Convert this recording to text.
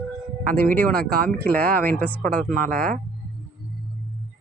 அந்த வீடியோவை நான் காமிக்கல, அவன் ட்ரெஸ் போடாததுனால.